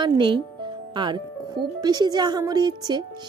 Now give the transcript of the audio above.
আর নেই। আর খুব বেশি যে আহামরি ইচ্ছে।